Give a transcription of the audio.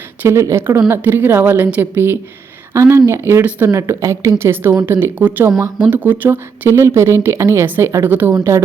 చెల్లెలు ఎక్కడున్నా తిరిగి రావాలని చెప్పి అనన్య ఏడుస్తున్నట్టు యాక్టింగ్ చేస్తూ ఉంటుంది. కూర్చో అమ్మా, ముందు కూర్చో, చెల్లెలు పేరేంటి అని ఎస్ఐ అడుగుతూ ఉంటాడు.